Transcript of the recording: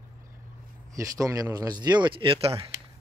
И что мне нужно сделать, это